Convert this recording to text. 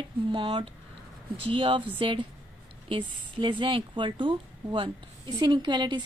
Mod g of z is less than equal to 1। इस inequality.